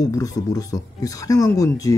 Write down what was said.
물었어, 물었어. 이거 사냥한 건지.